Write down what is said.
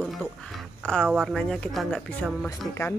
Untuk warnanya kita nggak bisa memastikan.